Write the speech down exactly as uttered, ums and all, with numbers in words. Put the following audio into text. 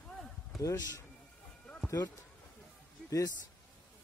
Үш, төрт, бес.